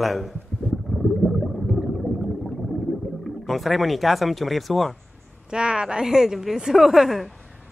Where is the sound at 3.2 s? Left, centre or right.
Centre.